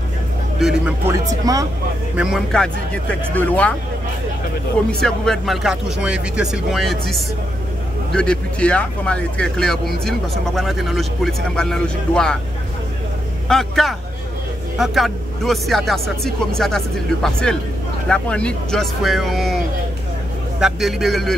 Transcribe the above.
De li menm politikman, men mwen m ka di gen tèks de lwa, komisè gouvènman l ka toujou envite si l gen yon endis de depite a, fò m ale trè klè pou m di l, paske m pa pral rantre nan lojik politik la, m pral nan lojik dwa a. An ka dosye a ta santi, komisè a ta santi l depase l, l ap annik just fè yon, l ap delibere l.